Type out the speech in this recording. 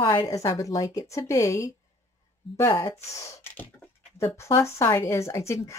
Wide as I would like it to be, but the plus side is I didn't